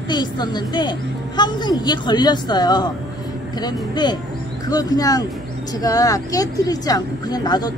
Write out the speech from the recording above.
때 있었는데 항상 이게 걸렸어요. 그랬는데 그걸 그냥 제가 깨트리지 않고 그냥 놔뒀.